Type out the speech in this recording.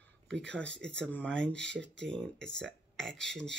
Because it's a mind shifting, it's an action.